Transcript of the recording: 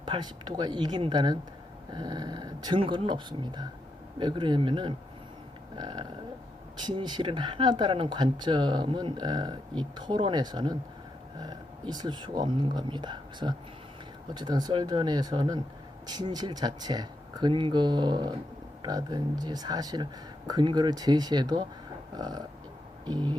180도가 이긴다는 증거는 없습니다. 왜 그러냐면은 진실은 하나다라는 관점은 이 토론에서는 있을 수가 없는 겁니다. 그래서 어쨌든 썰전에서는 진실 자체, 근거라든지 사실 근거를 제시해도 이